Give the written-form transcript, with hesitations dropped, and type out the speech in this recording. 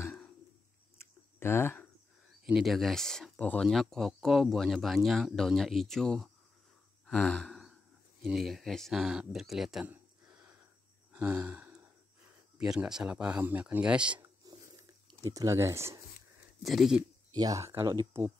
Dah, ini dia guys, pohonnya kokoh, buahnya banyak, daunnya hijau. Nah, ini dia guys, nah, biar kelihatan. Nah, biar nggak salah paham ya kan guys. Itulah guys. Jadi ya kalau dipupuk.